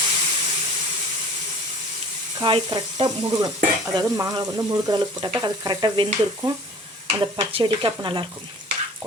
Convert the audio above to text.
காய் கரெக்டாக முழுகணும். அதாவது மாங்காய் வந்து முழுகிற அளவுக்கு போட்டால் தான் அது கரெக்டாக வெந்திருக்கும். அந்த பச்சடிக்கு அப்போ நல்லாயிருக்கும்.